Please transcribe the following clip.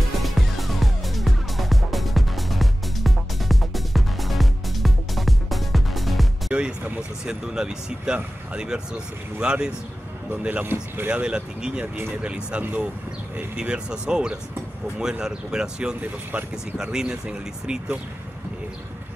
Hoy estamos haciendo una visita a diversos lugares donde la Municipalidad de La Tinguiña viene realizando diversas obras, como es la recuperación de los parques y jardines en el distrito.